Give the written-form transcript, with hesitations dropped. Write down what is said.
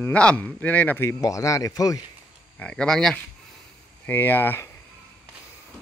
Nó ẩm nên là phải bỏ ra để phơi. Đấy, các bác nhá. Thì.